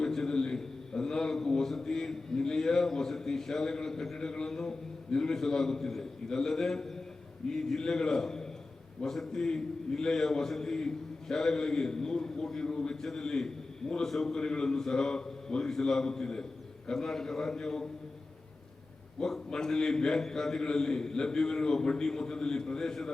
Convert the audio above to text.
ವೆಚ್ಚದಲ್ಲಿ 14 ವಸತಿ ನಿಲಯ, ವಸತಿ ಶಾಲೆಗಳ ಕಟ್ಟಡಗಳನ್ನು ನಿರ್ಮಿಸಲಾಗುತ್ತಿದೆ. ಇದಲ್ಲದೆ ಈ ಜಿಲ್ಲೆಗಳ ವಸತಿ ನಿಲಯ, ವಸತಿ ಶಾಲೆಗಳಿಗೆ 100 ಕೋಟಿ ರು ವೆಚ್ಚದಲ್ಲಿ ಮೂಲ ಸೌಕರ್ಯಗಳನ್ನು ಸಹ ಒದಗಿಸಲಾಗುತ್ತಿದೆ. ಕರ್ನಾಟಕ ರಾಜ್ಯ ವಕ್ಫ್ ಮಂಡಳಿ ಬ್ಯಾಂಕ್ ಖಾತೆಗಳಲ್ಲಿ ಲಭ್ಯವಿರುವ ಬಡ್ಡಿ ಮೊತ್ತದಲ್ಲಿ ಪ್ರದೇಶದ.